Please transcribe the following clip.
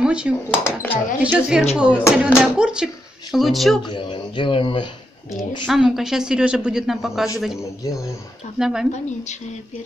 Очень вкусно. Да, я Еще сверху соленый огурчик, лучок. Делаем мы лучше. А ну-ка, сейчас Сережа будет нам показывать. Что мы делаем? Давай. Поменьше.